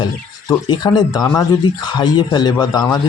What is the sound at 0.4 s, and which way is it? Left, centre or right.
Speech, centre.